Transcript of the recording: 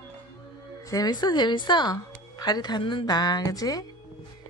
재밌어, 재밌어. 발이 닿는다, 그지?